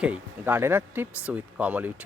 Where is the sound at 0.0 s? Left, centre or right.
Centre.